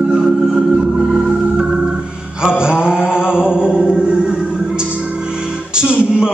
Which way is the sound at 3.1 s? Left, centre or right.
Right.